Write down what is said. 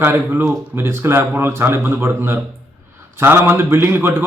కార్మికులు మీరు ఇసుక లేకపోవడం వల్ల చాలా ఇబ్బంది పడుతున్నారు. చాలామంది బిల్డింగ్లు కట్టుకో.